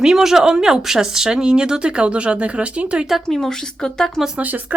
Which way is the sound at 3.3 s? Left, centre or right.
Centre.